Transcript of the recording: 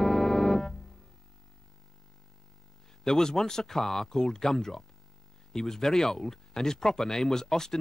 There was once a car called Gumdrop. He was very old, and his proper name was Austin.